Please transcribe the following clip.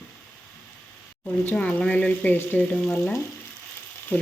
కొంచెం అల్లం వెల్లుల్లి పేస్ట్ వేయడం వల్ల.